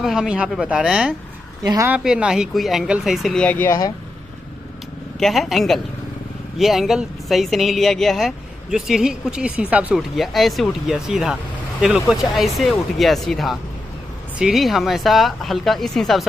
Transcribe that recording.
अब हम यहाँ पे बता रहे हैं, यहाँ पे ना ही कोई एंगल सही से लिया गया है। क्या है एंगल, ये एंगल सही से नहीं लिया गया है। जो सीढ़ी कुछ इस हिसाब से उठ गया, ऐसे उठ गया सीधा, देख लो कुछ ऐसे उठ गया सीधा। सीढ़ी हमेशा हल्का इस हिसाब से।